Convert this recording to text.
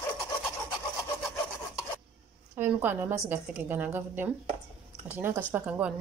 Ab'emikwano, amazzi gaffe ge gano agavuddemu. Kati nina akacupa kange wano.